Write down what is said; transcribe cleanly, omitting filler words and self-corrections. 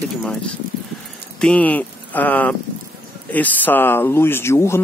É demais. Tem essa luz diurna.